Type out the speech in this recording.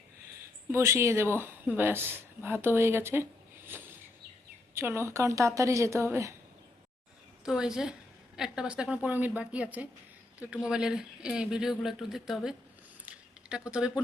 বসিয়ে দেবো, ব্যাস ভাতও হয়ে গেছে। চলো, কারণ তাড়াতাড়ি যেতে হবে। তো এই যে 1টা বাজতে এখনও 15 মিনিট বাকি আছে, তো একটু মোবাইলের ভিডিওগুলো একটু দেখতে হবে, ঠিকঠাক করতে হবে।